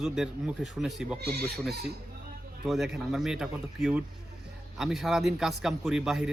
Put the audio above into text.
হুজুরদের মুখে শুনেছি, বক্তব্য শুনেছি। তো দেখেন আমার মেয়েটা কত কিউট। আমি সারাদিন কাজ কাম করি বাহিরে।